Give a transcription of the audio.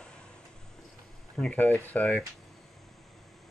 Okay, so.